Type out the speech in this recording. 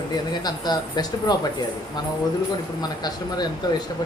ఎందుకంటే అంత best property అది. మనం వదులుకొని ఇప్పుడు మన కస్టమర్ ఎంతో ఇష్టపడి.